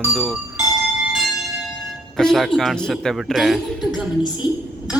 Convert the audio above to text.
ಒಂದು ಕಸ ಕಾಣಿಸುತ್ತೆ ಬಿಟ್ರೆ. ದಯವಿಟ್ಟು ಗಮನಿಸಿ.